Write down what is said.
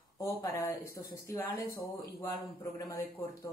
O para estos festivales o igual un programa de corto.